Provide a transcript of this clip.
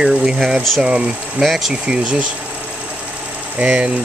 Here we have some MaxiFuses, and